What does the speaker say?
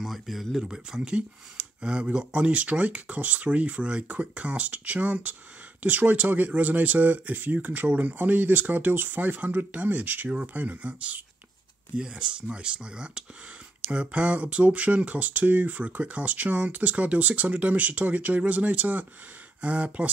Might be a little bit funky. We've got Oni Strike, cost 3 for a quick cast chant. Destroy target Resonator. If you control an Oni, this card deals 500 damage to your opponent. That's, yes, nice, like that. Power Absorption, cost 2 for a quick cast chant. This card deals 600 damage to target J Resonator. Plus